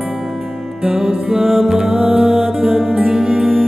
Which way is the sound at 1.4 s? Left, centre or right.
Centre.